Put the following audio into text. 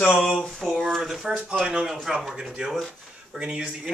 So for the first polynomial problem we're going to deal with, we're going to use the